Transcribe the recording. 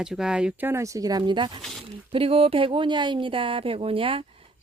가주가 6,000원씩이랍니다. 그리고 베고니아입니다. 베고니아.